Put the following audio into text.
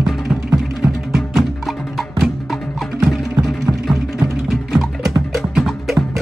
(no speech)